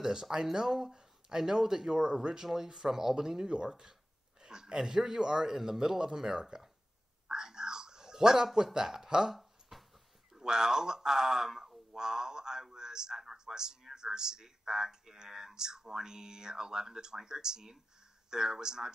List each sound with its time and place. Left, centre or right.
0.0 s speech: centre
4.4 s a sound: right
4.7 s speech: centre
7.2 s whispering: right
8.7 s speech: centre
9.3 s a sound: centre
10.3 s speech: centre
12.7 s a sound: right
13.2 s a man's voice: centre